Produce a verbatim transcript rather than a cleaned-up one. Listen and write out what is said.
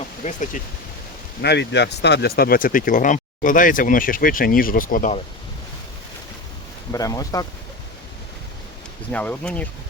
Вистачить навіть для ста, для ста двадцяти кілограмів. Складається воно ще швидше, ніж розкладали. Беремо ось так. Зняли одну ніжку.